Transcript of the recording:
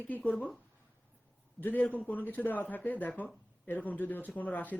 কি করব? যদি এরকম কোনো কিছু দেওয়া থাকে, দেখো এরকম যদি হচ্ছে কোনো রাশি।